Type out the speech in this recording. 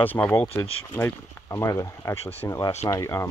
That's my voltage. Maybe I might have actually seen it last night.